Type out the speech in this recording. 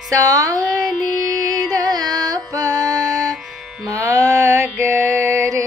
Sa ni da pa ma ga.